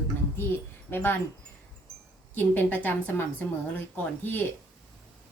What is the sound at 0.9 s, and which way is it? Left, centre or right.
Speech, left.